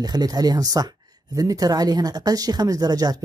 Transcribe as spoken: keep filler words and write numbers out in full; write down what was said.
اللي خليت عليهن صح، ذني ترى عليهن أقل شيء خمس درجات.